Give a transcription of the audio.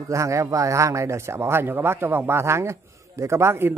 Cửa hàng em và hàng này được sẽ bảo hành cho các bác trong vòng 3 tháng nhé. Để các bác yên.